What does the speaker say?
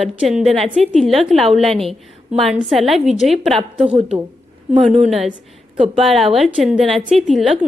चंदनाचे तिलक लावल्याने माणसाला विजय प्राप्त होतो. म्हणूनच कपाळावर चंदनाचे तिलक.